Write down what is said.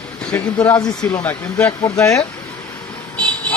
সে কিন্তু রাজি ছিল না, কিন্তু এক পর্যায়ে।